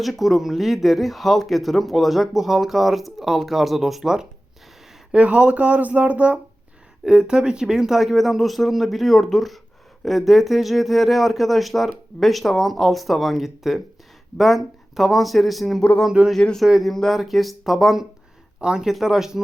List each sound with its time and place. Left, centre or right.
0.0 s speech: centre
5.1 s speech: right; by 15.8 s centre
16.2 s speech: right
16.8 s speech: centre